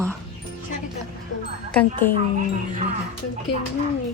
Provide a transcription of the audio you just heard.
ใช่ค่ะ กางเกงมีไหมคะ กางเกงไม่มี